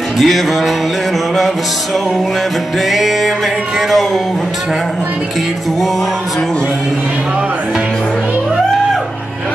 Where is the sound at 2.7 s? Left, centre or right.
Centre.